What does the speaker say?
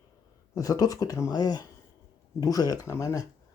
Заточку тримає дуже, як на мене,